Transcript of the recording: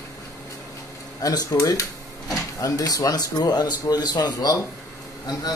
Unscrew it, and this one screw, unscrew this one as well, and.